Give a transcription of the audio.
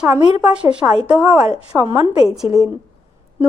স্বামীর পাশে শায়িত হওয়ার সম্মান পেয়েছিলেন।